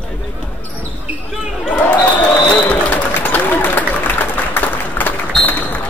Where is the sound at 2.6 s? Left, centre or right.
Left.